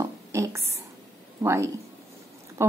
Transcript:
X Y. അപ്പോൾ